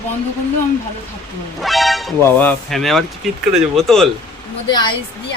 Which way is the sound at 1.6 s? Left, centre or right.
Centre.